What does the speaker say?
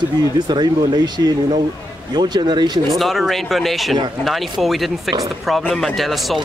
To be this rainbow nation, you know, your generation. It's not a rainbow nation. Yeah. 94, we didn't fix the problem. Mandela solved.